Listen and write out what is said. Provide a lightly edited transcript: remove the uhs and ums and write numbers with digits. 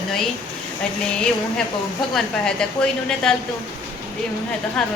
નહીં. એટલે એવું હે, પણ ભગવાન પાસે તો કોઈનું નથી હાલતું. એવું હે તો સારું.